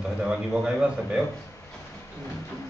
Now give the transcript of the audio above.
Entonces te va a equivocar y va a ser peor.